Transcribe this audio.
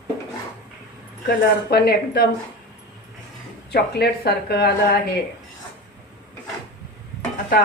Colour पण एकदम चॉकलेटसारखं आलं आहे. आता.